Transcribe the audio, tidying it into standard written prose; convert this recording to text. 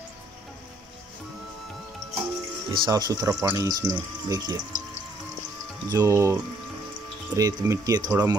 ये साफ सुथरा पानी इसमें देखिए, जो रेत मिट्टी है थोड़ा।